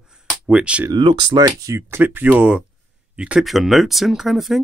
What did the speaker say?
which it looks like you clip your notes in kind of thing.